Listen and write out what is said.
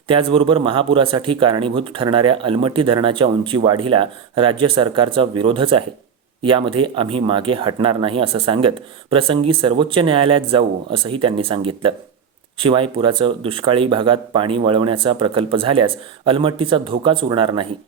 त्याचबरोबर महापुरासाठी कारणीभूत ठरणाऱ्या अलमट्टी धरणाच्या उंची वाढीला राज्य सरकारचा विरोधच आहे. यामध्ये आम्ही मागे हटणार नाही असं सांगत प्रसंगी सर्वोच्च न्यायालयात जाऊ असंही त्यांनी सांगितलं. शिवाय पुराचं दुष्काळी भागात पाणी वळवण्याचा प्रकल्प झाल्यास अलमट्टीचा धोकाच उरणार नाही.